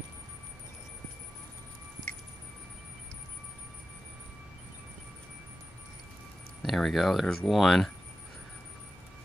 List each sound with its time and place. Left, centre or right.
6.6 s speech: centre